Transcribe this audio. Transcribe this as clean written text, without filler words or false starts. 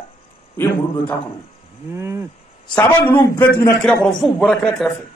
U ye muru don ta kɔnɔ. Sahaba ninnu bɛɛ dimina kira kɔrɔ f'u bɔra kira kɛrɛfɛ.